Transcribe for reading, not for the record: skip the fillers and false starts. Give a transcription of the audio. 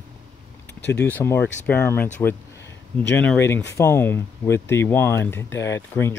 To do some more experiments with generating foam with the wand that Green.